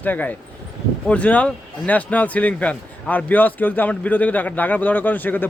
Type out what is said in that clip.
টাকায় original national ceiling fan. আর বিয়স কেউ যদি আমার ভিডিও দেখে ঢাকার অর্ডার করেন, সেক্ষেত্রে।